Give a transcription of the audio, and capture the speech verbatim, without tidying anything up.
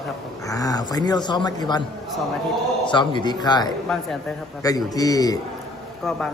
ครับผม อ่า ไฟต์นี้เราซ้อมมากี่วัน สองอาทิตย์ ซ้อมอยู่ที่ค่าย บางแสนไปครับ ก็อยู่ที่ ก็บาง